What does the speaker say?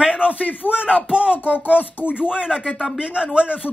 Pero si fuera poco, Cosculluela, que también Anuel en su